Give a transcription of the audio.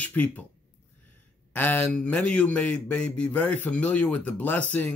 People. And many of you may be very familiar with the blessing.